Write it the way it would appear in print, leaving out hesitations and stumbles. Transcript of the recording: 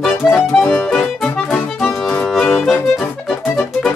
(no speech)